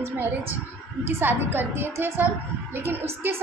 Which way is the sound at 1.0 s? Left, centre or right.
Right.